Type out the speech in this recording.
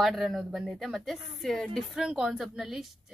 Border ಅನ್ನೋದು ಬಂದೈತೆ. ಮತ್ತೆ ಡಿಫ್ರೆಂಟ್ ಕಾನ್ಸೆಪ್ಟ್ ನಲ್ಲಿ.